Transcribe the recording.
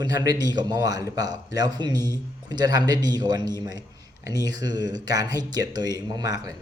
คุณทำได้ดีกว่าเมื่อวานหรือเปล่า แล้วพรุ่งนี้คุณจะทำได้ดีกว่าวันนี้ไหม อันนี้คือการให้เกียรติตัวเองมากๆเลย